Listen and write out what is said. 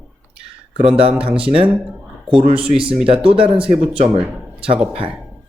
그런 다음 당신은 고를 수 있습니다. 또 다른 세부점을 작업할.